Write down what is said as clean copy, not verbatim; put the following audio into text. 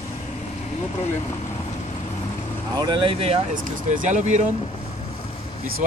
Ningún problema. Ahora la idea es que ustedes ya lo vieron.